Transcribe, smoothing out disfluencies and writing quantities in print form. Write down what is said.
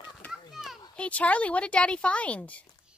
Hey, Charlie, what did Daddy find?